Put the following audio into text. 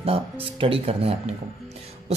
Study करना है अपने को।